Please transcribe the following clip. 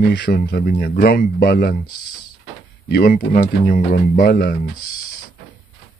Sabi niya, ground balance. I-on po natin yung ground balance.